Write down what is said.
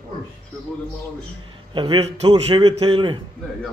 Će bude malo više. E, vi tu živite ili? Ne, ja.